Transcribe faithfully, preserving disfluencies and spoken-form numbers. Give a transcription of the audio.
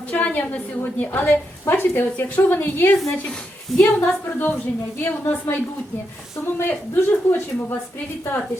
Навчання на сьогодні, але бачите, ось якщо вони є, значить, є у нас продовження, є у нас майбутнє. Тому ми дуже хочемо вас привітати.